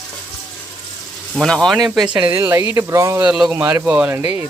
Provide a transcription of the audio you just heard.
మన onion paste అనేది light brown కలర్లోకి మారిపోవాలండి.